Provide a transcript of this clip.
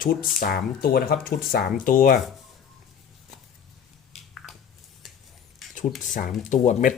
ชุด 3 ตัวนะครับ ชุด 3 ตัว ชุด 3 ตัวเม็ด